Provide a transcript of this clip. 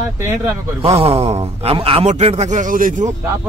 ଟେଣ୍ଟରେ ଆମେ କରିବୁ। ହଁ, ଆମ ଟେଣ୍ଟ ତାଙ୍କ ଜାଗାକୁ ଯାଇଥିବ। ତାପରେ।